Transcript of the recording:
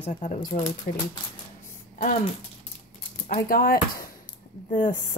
I thought it was really pretty. I got this.